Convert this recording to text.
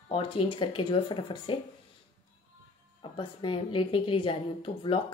और चेंज करके जो है फटाफट से अब बस मैं लेटने के लिए जा रही हूँ। तो व्लॉग।